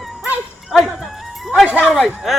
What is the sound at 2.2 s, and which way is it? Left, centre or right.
Speech, centre.